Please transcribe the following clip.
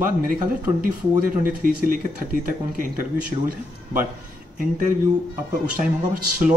बाद मेरे ख्याल से 24 या 23 से लेकर 30 तक उनके इंटरव्यू शेड्यूल है। बट इंटरव्यू आपका उस टाइम होगा, बट स्लॉट।